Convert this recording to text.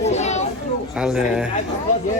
Ale.